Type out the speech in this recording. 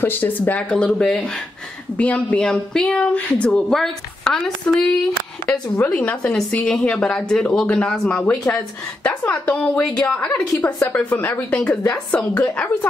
Push this back a little bit. Bam, bam, bam. Do it works. Honestly, it's really nothing to see in here, but I did organize my wig heads. That's my throwing wig, y'all. I gotta keep her separate from everything because that's some good. Every time